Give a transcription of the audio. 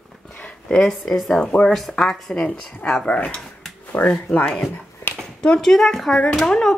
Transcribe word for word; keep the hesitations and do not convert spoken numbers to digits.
This is the worst accident ever for Lion. Don't do that, Carter. No, no.